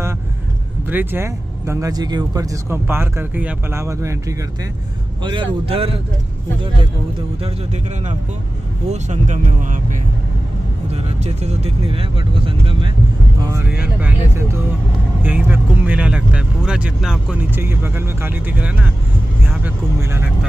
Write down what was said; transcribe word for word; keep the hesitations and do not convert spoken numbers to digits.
Bridge है गंगा जी के ऊपर, जिसको हम पार करके आप इलाहाबाद में एंट्री करते हैं। और यार उधर उधर देखो, उधर उधर जो दिख रहा है ना आपको, वो संगम है वहाँ पे। उधर अच्छे से तो दिख नहीं रहा है बट वो संगम है। और यार पहले से तो यहीं पे कुंभ मेला लगता है पूरा, जितना आपको नीचे ये बगल में खाली दिख रहा है ना, यहाँ पे कुंभ मेला लगता है।